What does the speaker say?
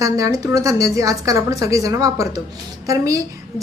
धान्य आणि तृणधान्य जे आजकाल आपण सगळेजण वापरतो. तर मी